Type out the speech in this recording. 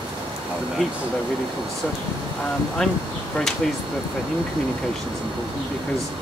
The people, they're really cool. So I'm very pleased that for him communication is important because